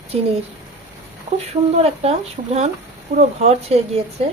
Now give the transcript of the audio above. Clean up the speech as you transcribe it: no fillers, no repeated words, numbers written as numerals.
চিনির। খুব সুন্দর একটা সুঘ্রাণ পুরো ঘর ছেয়ে গিয়েছে।